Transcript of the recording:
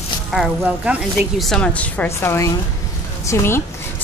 Are welcome, and thank you so much for selling to me.